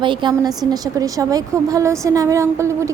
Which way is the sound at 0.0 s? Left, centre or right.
Centre.